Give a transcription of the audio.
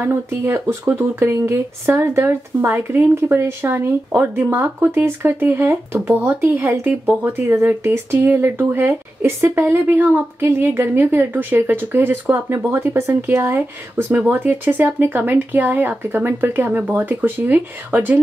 होती है उसको दूर करेंगे, सर दर्द, माइग्रेन की परेशानी और दिमाग को तेज करते हैं। तो बहुत ही हेल्दी, बहुत ही ज्यादा टेस्टी ये लड्डू है। इससे पहले भी हम आपके लिए गर्मियों के लड्डू शेयर कर चुके हैं जिसको आपने बहुत ही पसंद किया है। उसमें बहुत ही अच्छे से आपने कमेंट किया है, आपके कमेंट पढ़ के हमें बहुत ही खुशी हुई। और जिन